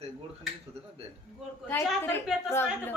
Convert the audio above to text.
ते गोड खाण्यात होतं ना बेंड. गोड चहा तर काहीतरी पेतच नाही तर.